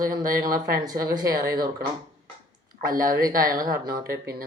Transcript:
എന്തായാലും നിങ്ങളെ ഫ്രണ്ട്സിനൊക്കെ ഷെയർ ചെയ്ത് കൊടുക്കണം. എല്ലാവരും ഈ കാര്യങ്ങൾ അറിഞ്ഞോട്ടെ. പിന്നെ.